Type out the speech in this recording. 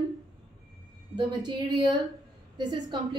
The material, this is completely.